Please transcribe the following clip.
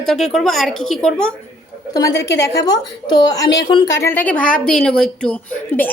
তরকারি করবো, আর কি কি করব তোমাদেরকে দেখাবো। তো আমি এখন কাঁঠালটাকে ভাপ দিয়ে নেবো একটু।